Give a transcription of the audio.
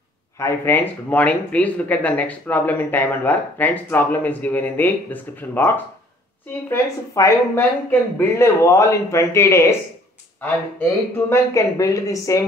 Hi friends, good morning. Please look at the next problem in time and work. Friends, problem is given in the description box. See friends, 5 men can build a wall in 20 days and 8 women can build the same